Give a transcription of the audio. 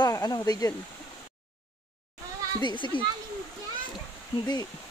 Ano, Rachel? Hindi, sige. Hindi.